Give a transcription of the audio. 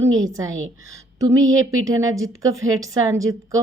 घ्यायचं आहे. तुम्ही हे पीठ आहे ना जितकं फेटसान जितकं.